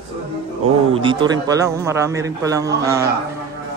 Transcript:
Oh, dito rin pala, oh, marami rin palang.